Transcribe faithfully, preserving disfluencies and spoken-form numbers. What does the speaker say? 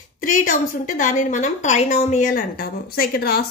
Three terms ఉంటే దానిని మనం ట్రైనామియల్ అంటాము. సో ఇక్కడ రాసు.